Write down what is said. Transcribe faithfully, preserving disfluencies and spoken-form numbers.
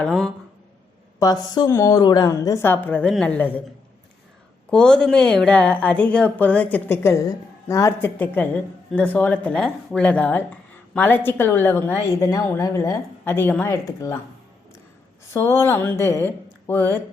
பசு மோருடன் வந்து சாப்பிட்றது நல்லது. கோதுமையை விட அதிக புரதச்சத்துக்கள், நார்ச்சத்துக்கள் இந்த சோளத்தில் உள்ளதால் மலச்சிக்கல் உள்ளவங்க இதனை உணவில் அதிகமாக எடுத்துக்கலாம். சோளம் வந்து ஒரு.